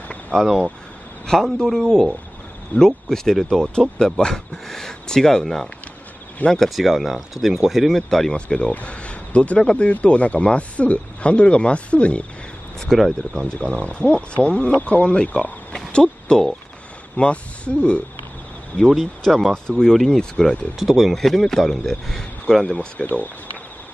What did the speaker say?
ハンドルをロックしてると、ちょっとやっぱ違うな。なんか違うな。ちょっと今こうヘルメットありますけど、どちらかというと、なんかまっすぐ、ハンドルがまっすぐに作られてる感じかな。そんな変わんないか。ちょっと、まっすぐ寄りっちゃまっすぐ寄りに作られてる。ちょっとこれもヘルメットあるんで、膨らんでますけど。